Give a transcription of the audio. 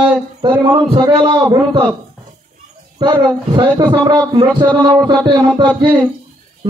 आहे, तरी म्हणून सगळ्याला बोलतात. तर साहित्य सम्राट लोकशाहीर साठे म्हणतात की.